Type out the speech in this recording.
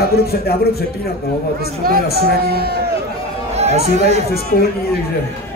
Já budu přepínat, no, aby jsme byli nasraní. Já jsem tady i přes polní, takže.